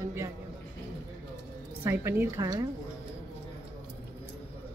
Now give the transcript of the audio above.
भी आ गया। शाही पनीर खा रहे हैं।